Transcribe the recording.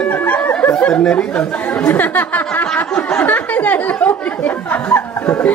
Las terneritas.